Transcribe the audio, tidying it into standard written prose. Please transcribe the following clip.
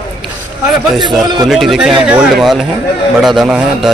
27,000। Quality देखें आप, bold माल है, बड़ा दाना है।